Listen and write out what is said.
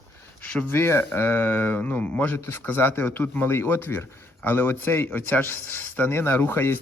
Щоб ви ну, можете сказати, отут малий отвір, але оця ж станина рухається.